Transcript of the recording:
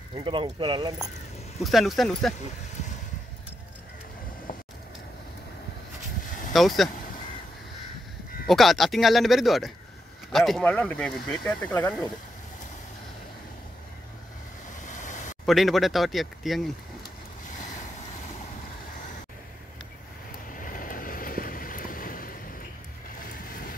උන්ට මං උස්සලා අල්ලන්න. උස්සන්න උස්සන්න උස්සන්න. තව උස්ස. ඔක අතින් අල්ලන්න බැරිද ඔයාට? නෑ ඔහොම අල්ලන්න මේ බේත් එකත් එක්කලා ගන්න ඕනේ. පොඩ ඉන්න පොඩ තව ටිකක් තියන් ඉන්න.